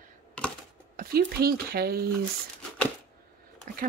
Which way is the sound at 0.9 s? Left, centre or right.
Right.